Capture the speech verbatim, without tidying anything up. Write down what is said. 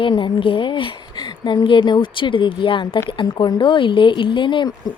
ನನಗೆ ನನಗೇನು ಹುಚ್ಚಿಡ್ದಿದ್ಯಾ ಅಂತ ಅಂದ್ಕೊಂಡು ಇಲ್ಲೇ ಇಲ್ಲೇ.